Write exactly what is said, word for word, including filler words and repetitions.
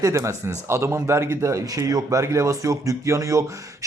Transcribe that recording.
Edemezsiniz. Adamın vergi de şeyi yok, vergi levhası yok, dükkanı yok.